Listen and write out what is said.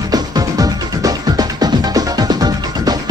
(no speech)